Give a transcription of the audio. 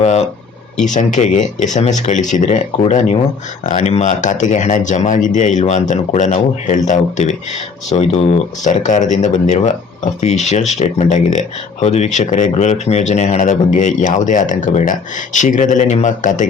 ಈ ಸಂಖ್ಯೆಗೆ SMS ಕಳಿಸಿದರೆ ಕೂಡ ನೀವು ನಿಮ್ಮ ಖಾತೆಗೆ ಹಣ ಜಮಾ ಆಗಿದೆಯಾ ಇಲ್ವಾ ಅಂತಲೂ ಕೂಡ ನಾವು ಹೇಳ್ತಾ ಹೋಗ್ತೀವಿ. ಸೊ ಇದು ಸರ್ಕಾರದಿಂದ ಬಂದಿರುವ ಅಫಿಷಿಯಲ್ ಸ್ಟೇಟ್ಮೆಂಟ್ ಆಗಿದೆ. ಹೌದು ವೀಕ್ಷಕರೇ, ಗೃಹಲಕ್ಷ್ಮಿ ಯೋಜನೆ ಹಣದ ಬಗ್ಗೆ ಯಾವುದೇ ಆತಂಕ ಬೇಡ. ಶೀಘ್ರದಲ್ಲೇ ನಿಮ್ಮ ಖಾತೆಗೆ.